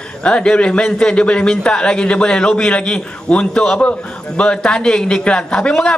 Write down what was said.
Dia boleh maintain, dia boleh minta lagi, dia boleh lobby lagi untuk apa, bertanding di Kelantan. Tapi mengapa?